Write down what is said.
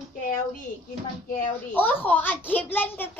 แก้วดิ กินมันแก้วดิ โอ้ยขออัดคลิปเล่นกัน